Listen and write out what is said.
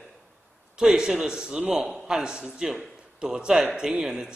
褪色的石磨和石臼，躲在田园的。